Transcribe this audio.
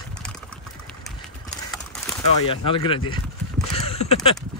Oh yeah, not a good idea.